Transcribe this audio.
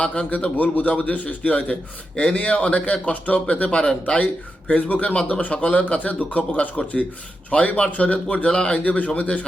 অনাকাঙ্ক্ষিত ভুল বোঝাবুঝির সৃষ্টি হয়েছে। এ নিয়ে অনেকে কষ্ট পেতে পারেন, তাই ফেসবুকের মাধ্যমে সকলের কাছে দুঃখ প্রকাশ করছি। 6 মার্চ শরীয়তপুর জেলা আইনজীবী সমিতির।